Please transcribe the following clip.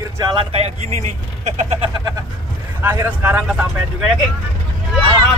Jalan kayak gini nih. Akhirnya sekarang kesampaian juga ya, Ki.